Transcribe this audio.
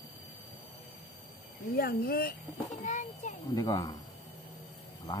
Iya, angek. Ini ko. Alah.